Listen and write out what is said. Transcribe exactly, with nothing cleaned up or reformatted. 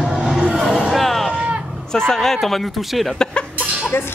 Ah, ça s'arrête, on va nous toucher là. Qu'est-ce